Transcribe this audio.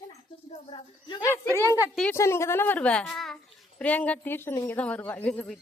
Priyanka tuition இங்க தானே வருவ? பிரியங்கா டியூஷன் இங்க தான் வருவா இவங்க வீட்டு.